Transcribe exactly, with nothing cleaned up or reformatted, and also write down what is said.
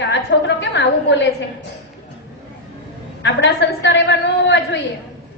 આ છોકરો કેમ આવું બોલે છે? આપણા સંસ્કાર એવા ન હોવા જોઈએ.